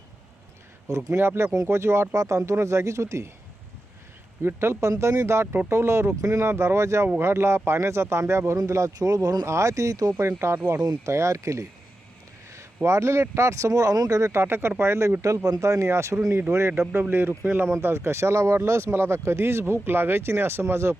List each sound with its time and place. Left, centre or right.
0.9 s speech: right
1.1 s speech: right
2.1 s speech: right
4.4 s speech: right
9.0 s speech: right
9.5 s speech: right
10.4 s speech: right
10.8 s speech: right
12.5 s a sound: right
13.3 s speech: right
14.3 s speech: right
15.4 s speech: right
19.8 s speech: right